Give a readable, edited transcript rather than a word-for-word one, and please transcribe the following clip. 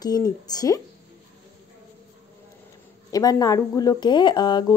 নিচ্ছি। এবার নাড়ুগুলোকে।